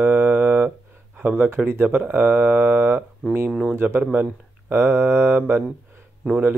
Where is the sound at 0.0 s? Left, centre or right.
Right.